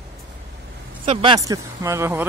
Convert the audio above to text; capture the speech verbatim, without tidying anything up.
Це Бескід, ми вже говорили.